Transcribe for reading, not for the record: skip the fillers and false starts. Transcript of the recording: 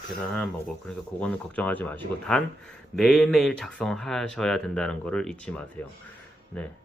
계산하는 방법. 그러니까 그거는 걱정하지 마시고 단 매일매일 작성하셔야 된다는 거를 잊지 마세요. 네.